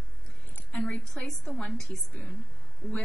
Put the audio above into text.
And replace the 1 teaspoon with